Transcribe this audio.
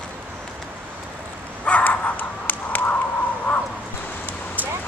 (no speech)